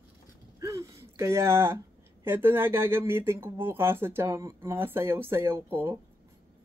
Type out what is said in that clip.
Kaya, heto na gagamitin ko bukas at mga sayaw-sayaw ko.